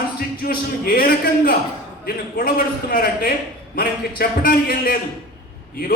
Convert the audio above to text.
Constitution ఏ రకంగా దీన్ని కుళ్ళబడుస్తున్నారంటే మనకి చెప్పడానికి ఏం లేదు. ఈ.